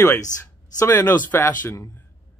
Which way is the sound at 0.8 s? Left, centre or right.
Left.